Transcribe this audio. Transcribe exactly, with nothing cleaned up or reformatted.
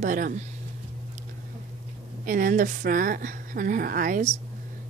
But um, and then the front on her eyes.